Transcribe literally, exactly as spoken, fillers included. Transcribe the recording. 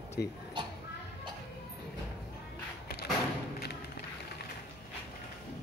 ठीक।